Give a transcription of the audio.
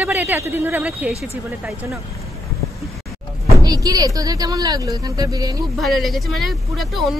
এবার এটা এতদিন ধরে আমরা খেয়ে এসেছি বলে তাই জন্য। এই কি রে, তোদের কেমন লাগলো এখানকার বিরিয়ানি? খুব ভালো লেগেছে, মানে পুরো একটা অন্য।